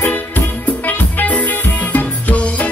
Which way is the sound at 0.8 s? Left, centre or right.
Left.